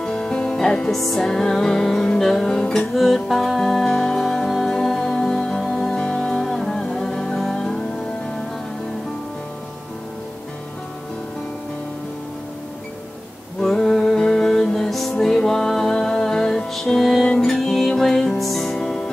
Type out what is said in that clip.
At the sound of goodbye. Wordlessly watching, he waits.